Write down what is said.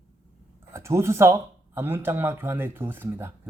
조수석 앞문짝만 교환해 두었습니다.